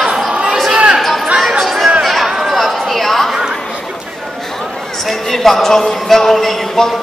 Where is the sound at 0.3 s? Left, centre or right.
Right.